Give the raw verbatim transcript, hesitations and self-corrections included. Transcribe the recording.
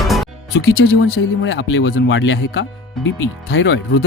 चुकीच्या जीवनशैलीमुळे आपले वजन वाढले आहे का? बीपी, थायरॉइड, हृदय.